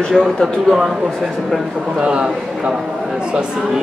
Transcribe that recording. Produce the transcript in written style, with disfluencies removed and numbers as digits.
Jogo, tá tudo lá no conscienciaprânica.com. Tá lá, tá lá. É só seguir.